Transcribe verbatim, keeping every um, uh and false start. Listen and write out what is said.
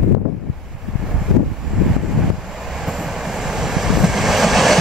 (no speech)